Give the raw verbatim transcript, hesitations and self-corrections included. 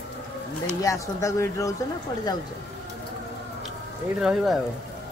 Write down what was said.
ଇଏ ଆସନ୍ତାକୁ ଏଇଠି ରହୁଛ ନା କୁଆଡ଼େ ଯାଉଛ? ଏଇଠି ରହିବା ଆଉ।